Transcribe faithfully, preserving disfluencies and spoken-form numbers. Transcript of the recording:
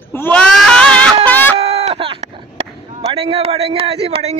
वाह, बढ़ेंगे बढ़ेंगे ऐसी बढ़ेंगे।